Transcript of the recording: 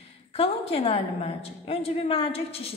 Kalın kenarlı mercek. Önce bir mercek çeşidi.